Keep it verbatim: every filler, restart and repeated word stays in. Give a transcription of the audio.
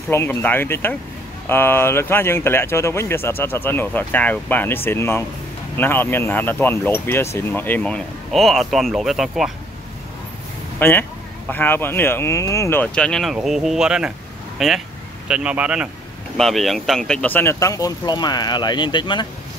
ផ្លុំកម្ដៅបន្តិចទៅ អឺ លើខ្លះយើងតម្លាក់ចូលទៅវិញ វាស្អិតស្អិតស្អិតស្អិតនោះ កៅបាទ នេះស៊ីនហ្មងណា អត់មានណាដល់ទាន់លោបវាស៊ីនហ្មងអីហ្មងនេះ អូ អត់ទាន់លោបវា អត់ទាន់កោះ ឃើញទេ? ប្រហើបនេះដូចចេញហ្នឹង ហ៊ូហ៊ូបាត់ហើយណា ឃើញទេ? ចេញមកបាត់ហើយហ្នឹង បាទ វាយ៉ាងតឹងតិច បើសិនជាតឹងបងផ្លុំអាកន្លែងនេះបន្តិចមកណា។